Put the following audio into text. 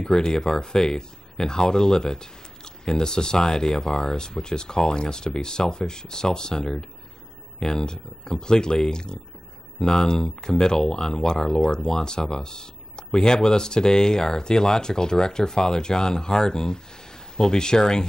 Gritty of our faith and how to live it in the society of ours, which is calling us to be selfish, self-centered, and completely non-committal on what our Lord wants of us. We have with us today our theological director, Father John Hardon, will be sharing.